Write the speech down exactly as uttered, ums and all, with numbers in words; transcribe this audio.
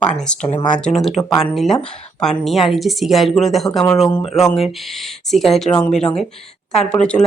পানের স্টলে। মার জন্য দুটো পান নিলাম, পান নিয়ে আর এই যে সিগারেটগুলো দেখো কেমন রং রঙের সিগারেট, রং বেরঙের। তারপরে চলে।